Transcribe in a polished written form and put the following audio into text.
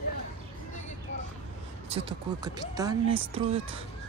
Все такое капитальное строят.